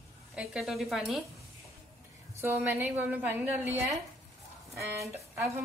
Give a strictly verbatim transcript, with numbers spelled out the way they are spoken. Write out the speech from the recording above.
एक कटोरी पानी। सो, मैंने एक बाउल में पानी डाल लिया है एंड अब हम।